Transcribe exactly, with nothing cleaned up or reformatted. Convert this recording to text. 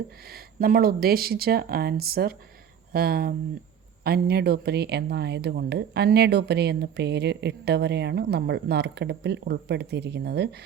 നമ്മൾ ഉദ്ദേശിച്ച ആൻസർ അന്യ ഡൂപ്പരി എന്നായതുകൊണ്ട് അന്യ ഡൂപ്പരി എന്ന പേര് ഇട്ടവരെയാണ് നമ്മൾ നറുക്കെടുപ്പിൽ ഉൾപ്പെടുത്തിയിരിക്കുന്നത്.